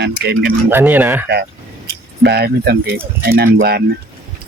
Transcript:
นั่นกินกัน อันนี้นะ ครับ ได้ไม่ต้องเก็บ ไอ้นั่นหวานนะ